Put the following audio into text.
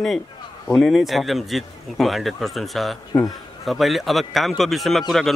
हुने नै छ। एकदम जित उनको 100% छ। तपाईँले अब कामको विषयमा कुरा गर्नु।